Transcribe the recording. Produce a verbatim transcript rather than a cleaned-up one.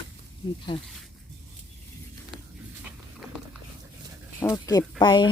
นี่ค่ะ เราเก็บไป